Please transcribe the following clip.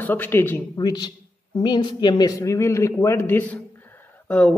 Of staging, which means MS. We will require this.